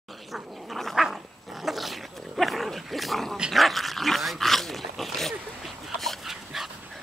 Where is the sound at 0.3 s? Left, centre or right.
Centre.